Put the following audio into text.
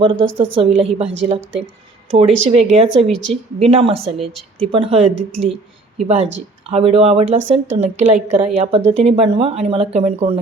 जबरदस्त चवीला ही भाजी लागते. थोडीशी वेगळ्या चवीची, बिना मसाल्याची, ती पण हळदीतली ही भाजी. हा व्हिडिओ आवडला असेल तर नक्की लाईक करा. या पद्धतीने बनवा आणि मला कमेंट करून.